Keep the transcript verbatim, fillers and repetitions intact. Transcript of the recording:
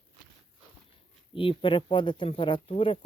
І перепади температури.